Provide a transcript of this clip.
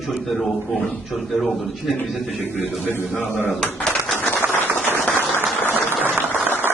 Çocukları olduğu için hepinize teşekkür ediyorum. Hepinizden Allah razı olsun.